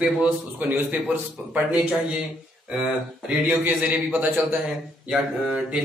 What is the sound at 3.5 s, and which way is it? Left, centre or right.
Speech, right.